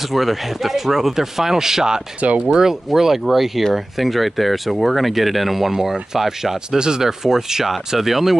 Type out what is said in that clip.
This is where they have to throw their final shot. So we're like right here, things right there. So we're gonna get it in one more, 5 shots. This is their 4th shot. So the only